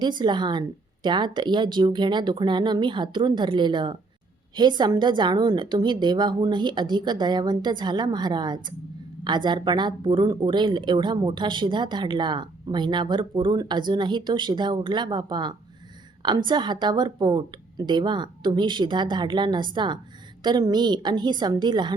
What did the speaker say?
लहान, त्यात या जीवघेण्या दुखण्यानं मी हातरून धरलेलं. हे समदं जाणून तुम्ही देवाहूनही अधिक दयावंत झाला महाराज. आजारपणात पुरून उरेल एवढा मोठा शिधा धाडला. महिनाभर पुरून अजूनही तो शिधा उरला बापा. आमचं हातावर पोट. देवा, तुम्ही शिधा धाडला नसता तर मी अन ही समदी लहान.